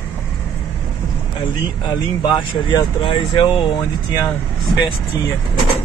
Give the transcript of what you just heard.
Ali embaixo, ali atrás, é onde tinha festinha.